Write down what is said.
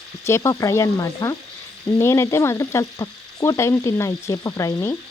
చేప ఫ్రై అనమాట. నేనైతే మాత్రం చాలా తక్కువ టైం తిన్నా ఈ చేప ఫ్రైని.